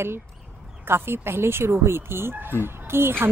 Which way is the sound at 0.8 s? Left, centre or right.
Right.